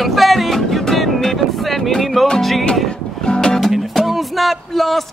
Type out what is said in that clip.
Confetti, you didn't even send me an emoji. And your phone's not lost.